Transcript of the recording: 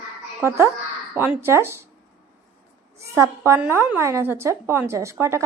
কত? 50। 56 মাইনাস হচ্ছে 50। কয় টাকা?